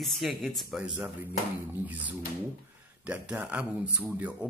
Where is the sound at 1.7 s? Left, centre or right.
Centre.